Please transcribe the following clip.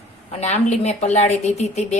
અને આંબલી મેં પલાળી દીધી હતી. બે.